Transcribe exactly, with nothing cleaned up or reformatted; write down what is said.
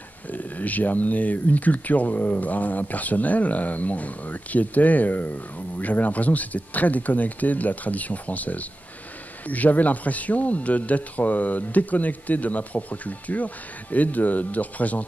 J'ai amené une culture euh, personnelle euh, qui était... Euh, j'avais l'impression que c'était très déconnecté de la tradition française. J'avais l'impression d'être déconnecté de ma propre culture et de, de représenter.